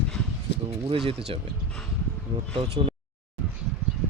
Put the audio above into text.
শুধু উড়ে যেতে যাবে। রোদটাও চলে।